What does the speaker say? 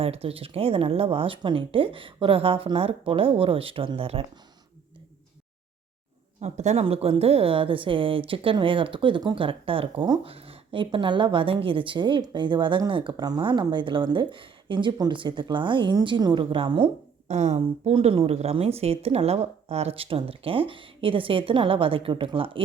எடுத்து வச்சுருக்கேன். இதை நல்லா வாஷ் பண்ணிவிட்டு ஒரு half an ஹவருக்கு போல் ஊற வச்சுட்டு வந்துடுறேன். அப்போ தான் நம்மளுக்கு வந்து அது சிக்கன் வேகிறதுக்கும் இதுக்கும் கரெக்டாக இருக்கும். இப்போ நல்லா வதங்கிருச்சு. இப்போ இது வதங்கினதுக்கப்புறமா நம்ம இதில் வந்து இஞ்சி பூண்டு சேர்த்துக்கலாம். இஞ்சி 100 கிராமும் பூண்டு 100 கிராமையும் சேர்த்து நல்லா அரைச்சிட்டு வந்திருக்கேன். இதை சேர்த்து நல்லா வதக்கி விட்டுக்கலாம்.